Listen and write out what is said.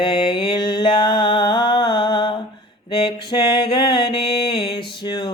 ഇല്ല രക്ഷകനേശു.